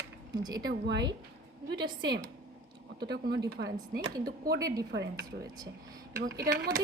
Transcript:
যে এটা হোয়াইট, দুইটা সেম, অতটা কোনো ডিফারেন্স নেই, কিন্তু কোডের ডিফারেন্স রয়েছে। এবং এটার মধ্যে।